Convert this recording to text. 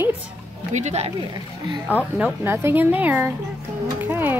We do that every year. Oh, nope, nothing in there. Okay.